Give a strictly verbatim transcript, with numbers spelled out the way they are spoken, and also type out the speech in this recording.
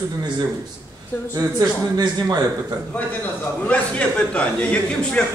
Сюди не з'явився. Це ж не, не знімає питання. У нас є питання, яким шляхом